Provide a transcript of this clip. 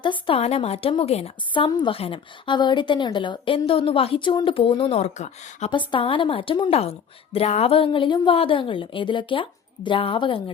സ്ഥാനമാറ്റം മുഖേന സംവഹനം. ആ വേർഡിൽ തന്നെ ഉണ്ടല്ലോ, എന്തോ ഒന്ന് വഹിച്ചുകൊണ്ട് പോകുന്നു എന്ന് ഓർക്കുക. അപ്പൊ സ്ഥാനമാറ്റം ഉണ്ടാകുന്നു ദ്രാവകങ്ങളിലും വാതകങ്ങളിലും. ഏതിലൊക്കെയാ? ദ്രാവകങ്ങളിലും.